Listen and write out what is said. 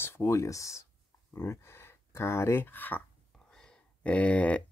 Folhas, né? Kareha.